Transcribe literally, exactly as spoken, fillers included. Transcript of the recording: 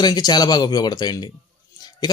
చాలా బాగా ఉపయోగపడతాయండి. ఇక.